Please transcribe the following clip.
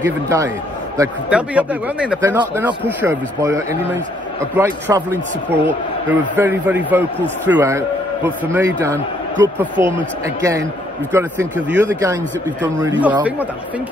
Given day, they'll be up there, won't they? They're not pushovers by any means. A great travelling support who were very, very vocal throughout. But for me, Dan, good performance again. We've got to think of the other games that we've done really well. I think